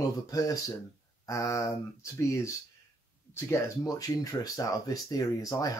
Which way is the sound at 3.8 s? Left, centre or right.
Left.